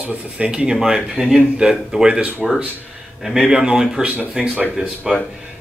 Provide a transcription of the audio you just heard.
With the thinking, in my opinion, that the way this works, and maybe I'm the only person that thinks like this, but